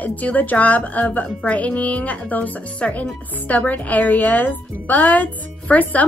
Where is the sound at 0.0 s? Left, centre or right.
Left.